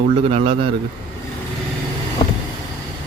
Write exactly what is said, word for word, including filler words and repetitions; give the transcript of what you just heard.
உள்ளுக்கு நல்லா தான் இருக்குது.